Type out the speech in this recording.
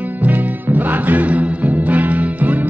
But I do.